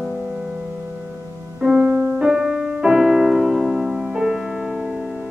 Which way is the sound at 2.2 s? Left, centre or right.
Centre.